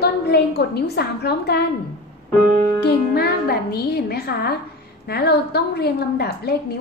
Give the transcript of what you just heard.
ต้นเพลงกดนิ้ว 3 พร้อมกัน เก่งมากแบบนี้เห็นไหมคะนะเราต้องเรียงลำดับเลขนิ้ว